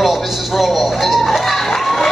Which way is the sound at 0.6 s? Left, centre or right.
Centre.